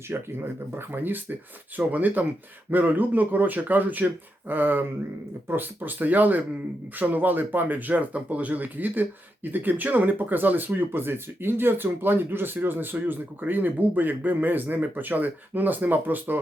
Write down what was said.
Чи як їх навіть, брахманісти, все, вони там миролюбно, коротше кажучи, простояли, вшанували пам'ять жертв, там положили квіти, і таким чином вони показали свою позицію. Індія в цьому плані дуже серйозний союзник України був би, якби ми з ними почали. Ну, у нас нема просто.